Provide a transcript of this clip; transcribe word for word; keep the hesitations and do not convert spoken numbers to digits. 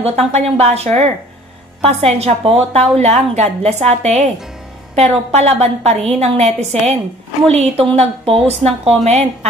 Ang kanyang basher. Pasensya po, tao lang, God bless ate. Pero palaban pa rin ang netizen. Muli itong nag-post ng comment.